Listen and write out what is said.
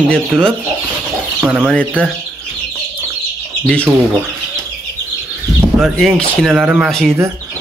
Deb turib, mana yerda beshovi bor. Ular eng kichkinalari mana shu edi.